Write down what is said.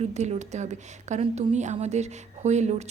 বিরুদ্ধে লড়তে হবে, কারণ তুমি আমাদের হয়ে লড়ছো।